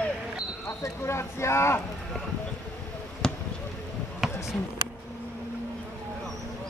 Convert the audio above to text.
Asekuracja! To są.